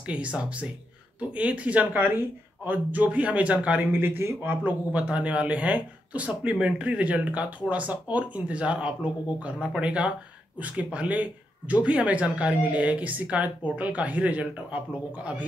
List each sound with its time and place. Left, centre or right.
0.0 s speech: centre
3.9 s speech: right
4.4 s speech: right